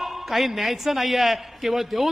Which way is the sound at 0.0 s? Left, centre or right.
Centre.